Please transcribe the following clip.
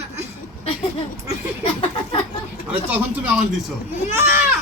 আরে তখন তুমি আমার দিছো। না।